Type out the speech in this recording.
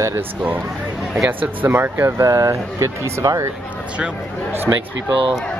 That is cool. I guess it's the mark of a good piece of art. That's true. Just makes people